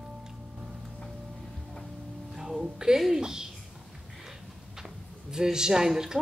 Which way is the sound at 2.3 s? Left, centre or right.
Centre.